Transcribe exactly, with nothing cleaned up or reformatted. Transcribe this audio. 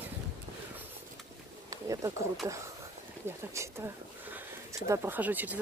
И это круто, я так считаю. Всегда прохожу через